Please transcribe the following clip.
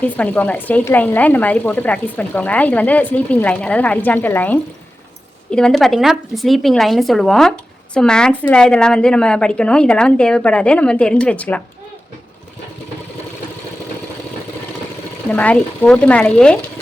பண்ணிக்கோங்க. ஸ்ட்ரெயிட் லைனில் இந்த மாதிரி போட்டு ப்ராக்டிஸ் பண்ணிக்கோங்க. இது வந்து ஸ்லீப்பிங் லைன், அதாவது ஹரிஜான்டல் லைன். இது வந்து பார்த்திங்கன்னா ஸ்லீப்பிங் லைன்னு சொல்லுவோம். ஸோ மேக்ஸில் இதெல்லாம் வந்து நம்ம படிக்கணும். இதெல்லாம் வந்து தேவைப்படாது, நம்ம வந்து தெரிஞ்சு வச்சுக்கலாம். இந்த மாதிரி கோட்டு மேலேயே.